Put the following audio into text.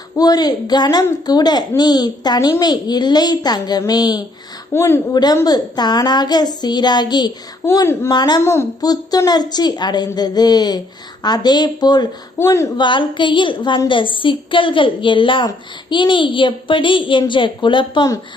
ஒரு கணம் கூட நீ தனிமை இல்லை தங்கமே. உன் உடம்பு தானாக சீராகி உன் மனமும் புத்துணர்ச்சி அடைந்தது. அதேபோல் உன் வாழ்க்கையில் வந்த சிக்கல்கள் எல்லாம் இனி எப்படி என்ற குழப்பம்.